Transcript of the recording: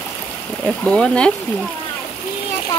É boa, né, filha?